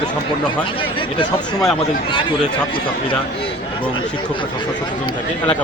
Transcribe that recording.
সম্পন্ন হয়। এটা সবসময় আমাদের স্কুলের ছাত্রছাত্রীরা এবং শিক্ষকরা সবসময় সচেতন থাকে এলাকা।